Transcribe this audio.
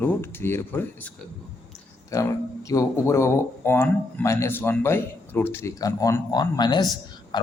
Root three এর উপরে square দেবো। তাহলে আমরা কী পাবো? উপরে পাবো one minus one by root three, কারণ one one minus আর।